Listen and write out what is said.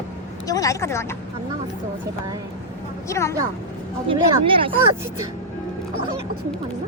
영훈이 아이디 카드 나왔냐? 안 나왔어, 제발. 이름 안 야, 아, 놀래라. 놀래라. 아, 진짜. 어, 중국 아니냐?